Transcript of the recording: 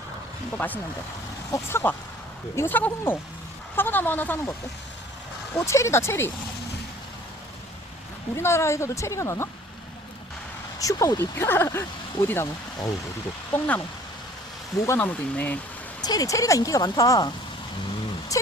이거 맛있는데. 어, 사과. 이거 사과 홍로. 사과나무 하나 사는 거 어때? 어, 체리다, 체리. 우리나라에서도 체리가 나나? 슈퍼 오디. 오디나무. 아우, 어디고. 뽕나무. 모과나무도 있네. 체리가 인기가 많다.